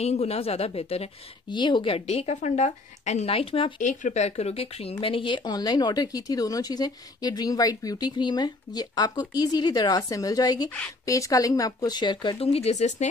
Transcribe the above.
गुना ज़्यादा बेहतर है। ये हो गया डे का फंडा। एंड नाइट में आप एक प्रिपेयर करोगे क्रीम। मैंने ये ऑनलाइन ऑर्डर की थी दोनों चीज़ें। ये dream white beauty cream है, ये आपको ईजीली दराज से मिल जाएगी। पेज का लिंक मैं आपको शेयर कर दूंगी। जिस जिसने।